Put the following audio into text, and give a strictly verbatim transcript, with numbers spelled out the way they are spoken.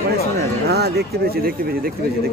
হ্যাঁ, দেখতে পেয়েছি, দেখতে পেয়েছি, দেখতে পেয়েছি।